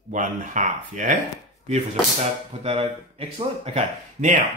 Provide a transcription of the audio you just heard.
1/2, yeah? Beautiful. So put that out. Excellent. Okay. Now,